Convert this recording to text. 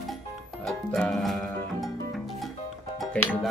At kailangan.